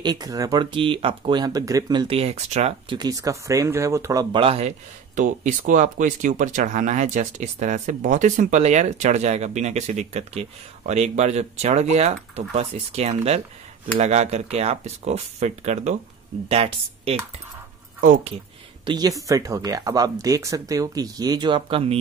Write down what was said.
एक रबड़ की आपको यहाँ पे ग्रिप मिलती है एक्स्ट्रा, क्योंकि इसका फ्रेम जो है वो थोड़ा बड़ा है, तो इसको आपको इसके ऊपर चढ़ाना है जस्ट इस तरह से। बहुत ही सिंपल है यार, चढ़ जाएगा बिना किसी दिक्कत के। और एक बार जब चढ़ गया तो बस इसके अंदर लगा करके आप इसको फिट कर दो, that's it. Okay, तो ये फिट हो गया। अब आप देख सकते हो कि ये जो आपका